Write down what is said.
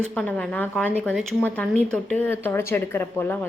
Use பண்ண வேணாம். குழந்தைக்கு வந்து சும்மா தண்ணி தொட்டு தொடச்சி எடுக்கிறப்போல்லாம்.